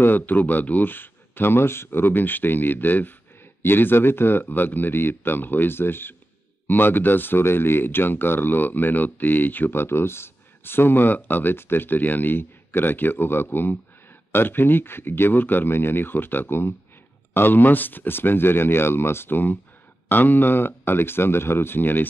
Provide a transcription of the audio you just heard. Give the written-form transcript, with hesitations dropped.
Տրուբադուր, Թամար Ռուբինշտեյնի Դև, Ելիզավետա Վագների Տանհոյզեր, Մագդա Սորելի Ջանկարլո Մենոտտիի Հյուպատոս, Սոմա Ավետ Տերտերյանի Կրակե օղակում, Արփենիկ Գևորգ Արմենյանի Խորտակում, Ալմաստ Սպենդիարյանի Ալմաստում, Աննա Ալեքսանդր Հարությունյանի։